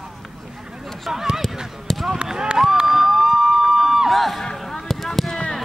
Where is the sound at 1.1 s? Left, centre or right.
Centre.